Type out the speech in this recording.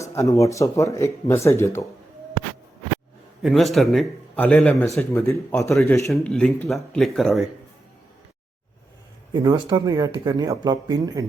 आणि व्हॉट्सअपवर एक मेसेज येतो. इन्व्हेस्टरने आलेल्या मेसेजमधील ऑथरायझेशन लिंकला क्लिक करावे. इन्व्हेस्टरने या ठिकाणी आपला पिन.